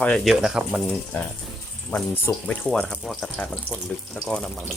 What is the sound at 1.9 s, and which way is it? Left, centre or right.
Speech, centre.